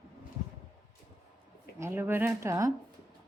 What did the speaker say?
অ্যালোভেরাটা।